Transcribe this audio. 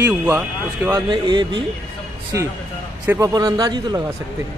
हुआ, उसके बाद में A B C, सिर्फ अपन अंदाज ही तो लगा सकते हैं।